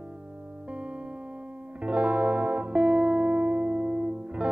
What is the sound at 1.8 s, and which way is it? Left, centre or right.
Music, right.